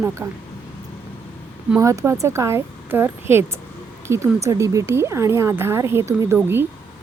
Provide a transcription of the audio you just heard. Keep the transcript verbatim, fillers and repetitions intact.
नका. महत्त्वाचं काय तर हेच की तुमचं डी बी टी आणि आधार हे तुम्ही दोघी.